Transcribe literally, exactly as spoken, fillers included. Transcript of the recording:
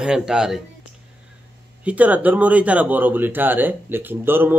হ্যাঁ টারে হিতারা ধর্মরে তারা বড় বলি টারে, লেকিন ধর্ম।